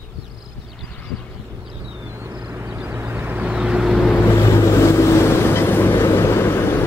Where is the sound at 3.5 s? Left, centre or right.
Centre.